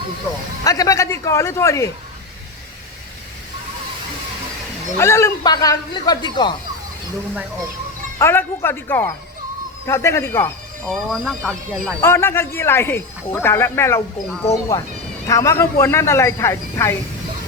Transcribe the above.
อาจจะไปกติกอหรือโทษดิ เอาแล้วลืมปากอ่ะหรือกติกอ ดูไม่ออก เอาแล้วกูกติกอ ชาวเต้นกติกอ อ๋อนั่งกาเกียอะไร อ๋อนั่นกากีอะไรโอ้ตายแล้วแม่เราโกงโกงว่ะถามว่าข้างบนนั่นอะไรถ่ายไทย